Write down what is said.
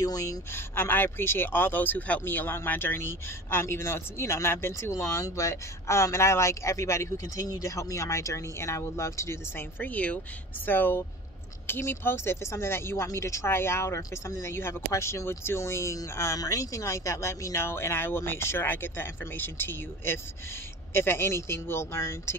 Doing. I appreciate all those who've helped me along my journey, even though it's, you know, not been too long, but and I like everybody who continued to help me on my journey, and I would love to do the same for you. So keep me posted if it's something that you want me to try out, or if it's something that you have a question with doing, or anything like that. Let me know, and I will make sure I get that information to you. If at anything, we'll learn.